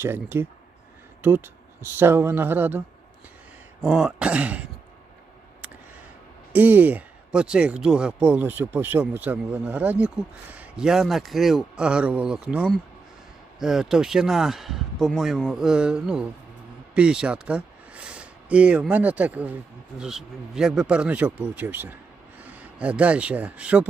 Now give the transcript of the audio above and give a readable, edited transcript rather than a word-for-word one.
Ченьки тут з цього винограду. О, і по цих дугах повністю по всьому цьому винограднику я накрив агроволокном. Товщина, по-моєму, ну, 50-ка. І в мене так якби парничок получився. Далі, що